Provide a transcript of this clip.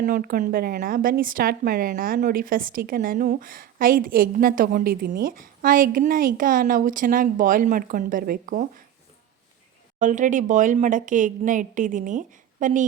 ನೋಡ್ಕೊಂಡು ಬರೋಣ. ಬನ್ನಿ, ಸ್ಟಾರ್ಟ್ ಮಾಡೋಣ. ನೋಡಿ, ಫಸ್ಟ್ ಈಗ ನಾನು 5 ಎಗ್ನ ತೊಗೊಂಡಿದ್ದೀನಿ. ಆ ಎಗ್ನ ಈಗ ನಾವು ಚೆನ್ನಾಗಿ ಬಾಯ್ಲ್ ಮಾಡ್ಕೊಂಡು ಬರಬೇಕು. ಆಲ್ರೆಡಿ ಬಾಯ್ಲ್ ಮಾಡೋಕ್ಕೆ ಎಗ್ನ ಇಟ್ಟಿದ್ದೀನಿ. ಬನ್ನಿ.